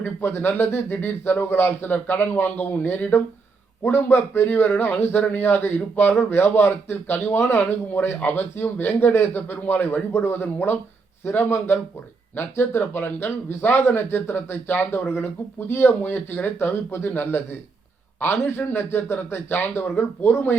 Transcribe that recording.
பிடிப்பது நல்லது. திடீர் செலவுகளால் சிலர் கடன் வாங்கவும் நேரிடும். குடும்ப பெரியவரிடம் அனுசரணையாக இருப்பார்கள். வியாபாரத்தில் கனிவான அணுகுமுறை அவசியம். வெங்கடேச பெருமாளை வழிபடுவதன் மூலம் சிரமங்கள் குறையும். நட்சத்திர பலன்கள். விசாக நட்சத்திரத்தை சார்ந்தவர்களுக்கு புதிய முயற்சிகளை தவிர்ப்பது நல்லது. அனுஷன் நட்சத்திரத்தை சார்ந்தவர்கள் பொறுமை.